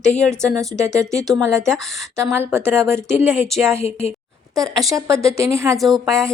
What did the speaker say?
कोणतीही अडचण असू द्या, तर ती तुम्हाला त्या तमालपत्रावरती लिहायची आहे. तर अशा पद्धतीने हा जो उपाय आहे.